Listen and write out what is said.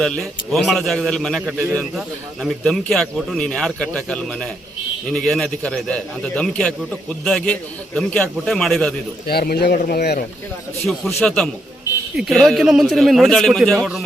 ಅಲ್ಲಿ ಗೋಮಾಳ ಜಾಗದಲ್ಲಿ ಮನೆ ಕಟ್ಟಿದ್ವಿ ಅಂತ ನಮಗೆ ಧಮಕಿ ಹಾಕ್ಬಿಟ್ಟು, ನೀನು ಯಾರು ಕಟ್ಟಕ್ಕಲ್ಲ ಮನೆ, ನಿನಗೇನು ಅಧಿಕಾರ ಇದೆ ಅಂತ ಧಮಕಿ ಹಾಕ್ಬಿಟ್ಟು, ಖುದ್ದಾಗಿ ಧಮಕಿ ಹಾಕ್ಬಿಟ್ಟೆ ಮಾಡಿರೋದು ಇದು. ಯಾರು ಮಂಜೇಗೌಡರ ಮಗ ಯಾರು? ಶಿವ ಪುರುಷೋತ್ತಮ್. ಈ ಕೆಡೋಕ್ಕಿಂತ ಮುಂಚೆ ನಿಮಗೆ ನೋಟಿಸ್ ಮಂಜೇಗೌಡರು.